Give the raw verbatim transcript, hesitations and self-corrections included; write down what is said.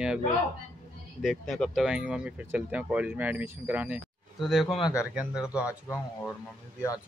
अब देखते हैं कब तक आएंगी मम्मी, फिर चलते हैं कॉलेज में एडमिशन कराने। तो देखो मैं घर के अंदर तो आ चुका हूँ और मम्मी भी आ चुकी।